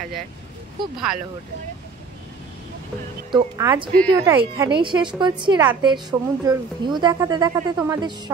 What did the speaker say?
যায়, খুব ভালো হোটেল। তো আজ ভিডিওটা এখানেই শেষ করছি। রাতের সমুদ্রের ভিউ দেখাতে দেখাতে তোমাদের।